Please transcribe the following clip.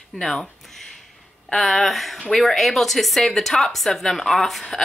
No. We were able to save the tops of them off